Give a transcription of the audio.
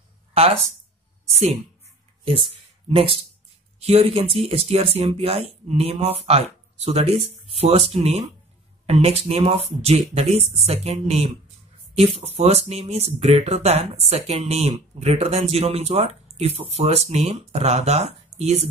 as same. Yes. Next, here you can see strcmpi name of I. So that is first name, and next name of J, that is second name. If first name is greater than second name, greater than 0 means what? If first name Radha is